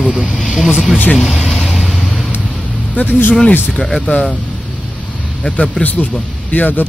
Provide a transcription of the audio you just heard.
Выводу, умозаключению. Но это не журналистика, это пресс-служба. Я готов.